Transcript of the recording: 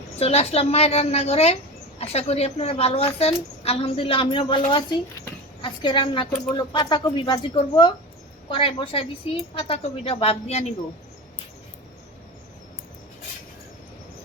চলে আসলাম মায়ের রান্নাঘরে। আশা করি আপনারা ভালো আছেন। আলহামদুলিল্লাহ আমিও ভালো আছি। আজকে রান্না করবো হলো পাতাকপি ভাজি করব। কড়াই বসাই দিছি, পাতাকপিটা ভাপ দিয়ে নিব।